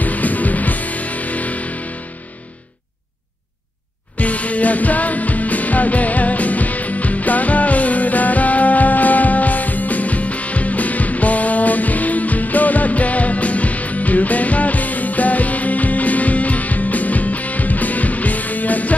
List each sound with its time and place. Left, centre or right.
0.0 s music: left
4.2 s music: left